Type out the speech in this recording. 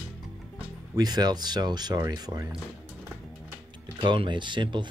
We felt so sorry for him. De Cohn made simple